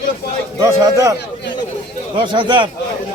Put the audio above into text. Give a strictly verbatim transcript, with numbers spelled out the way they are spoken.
দশ হাজার, দশ হাজার।